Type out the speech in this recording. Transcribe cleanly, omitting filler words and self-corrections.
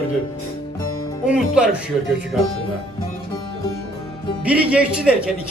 Umutlar üşüyor göçük altında. Biri geçti derken.